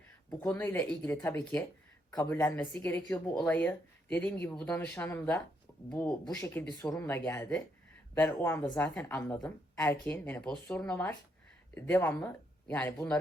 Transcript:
Bu konuyla ilgili tabii ki kabullenmesi gerekiyor bu olayı. Dediğim gibi bu danışanım da bu şekilde bir sorunla geldi. Ben o anda zaten anladım. Erkeğin menopoz sorunu var. Devamlı yani bunları.